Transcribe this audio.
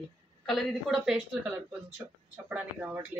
Colour ఇది కూడా pastel colour, కొంచెం చెప్పడానికి రావట్లేదు.